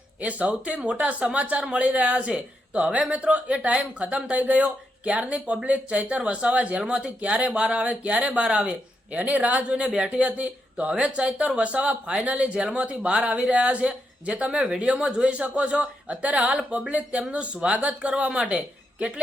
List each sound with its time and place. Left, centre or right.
0.2 s speech: right